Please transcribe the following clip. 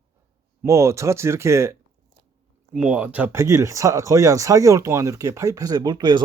뭐 저같이 이렇게 뭐 자 100일 거의 한 4개월 동안 이렇게 파이펫에 몰두해서.